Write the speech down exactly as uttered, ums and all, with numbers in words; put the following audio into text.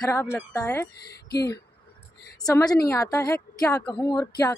ख़राब लगता है कि समझ नहीं आता है क्या कहूँ और क्या।